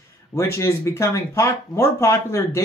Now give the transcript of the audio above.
which is becoming more popular day